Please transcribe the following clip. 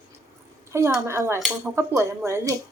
ถ้ายามันอร่อยคนเขาก็ป่วยกันหมดแล้วสิ